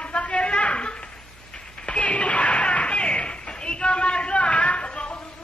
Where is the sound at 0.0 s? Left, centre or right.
Left.